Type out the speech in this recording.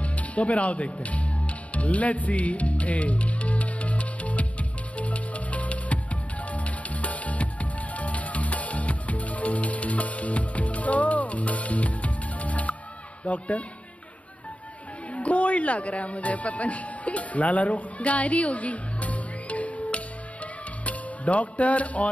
तो फिर आओ देखते हैं। Let's see A. तो डॉक्टर? गोल्ड लग रहा है मुझे, पता नहीं। लाला रुख? गाड़ी होगी। डॉक्टर और।